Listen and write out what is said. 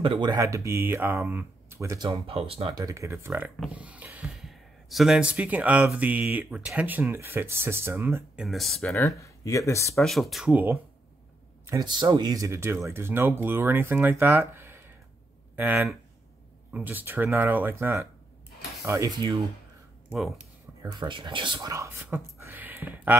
But it would have had to be with its own post, not dedicated threading. So then, speaking of the retention fit system in this spinner, you get this special tool, and it's so easy to do. Like, there's no glue or anything like that. And just turn that out like that. If you, whoa, air freshener just went off.